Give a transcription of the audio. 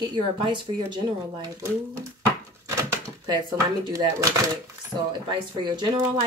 Get your advice for your general life. Ooh. Okay, so let me do that real quick. So advice for your general life.